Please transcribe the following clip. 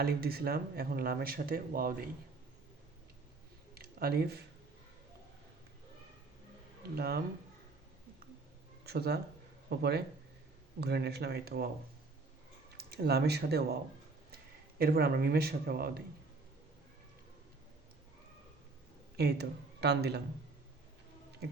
আলিফ দিছিলাম, এখন লামের সাথে ওয়াও দিই। আলিফ লাম সোজা উপরে ঘুরে নিয়ে আসলাম, এই তো ওয়াও, লামের সাথে ওয়াও। এরপর আমরা মিমের সাথে ওয়াও দিই, এই তো টান দিলাম।